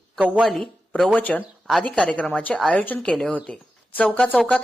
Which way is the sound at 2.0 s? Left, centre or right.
Left.